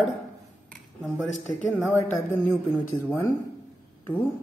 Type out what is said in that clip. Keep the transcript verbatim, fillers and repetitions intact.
Number is taken. Now I type the new pin, which is one two.